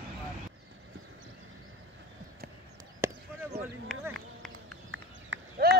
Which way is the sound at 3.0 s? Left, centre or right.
Centre.